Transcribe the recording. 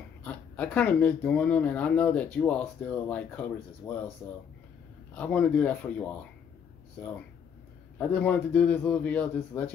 I kind of miss doing them, and I know that you all still like covers as well, so I want to do that for you all. So I just wanted to do this little video just to let